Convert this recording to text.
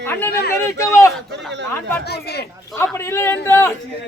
அண்ணனும் தெரிவிக்கவோ நான் பார்த்து கொள்கிறேன். அப்படி இல்லை என்றால்.